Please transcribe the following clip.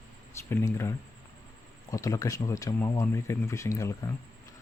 Spinning rod. కొత్త లొకేషన్కి వచ్చాము. 1 వీక్ అయింది ఫిషింగ్ వెళ్ళక.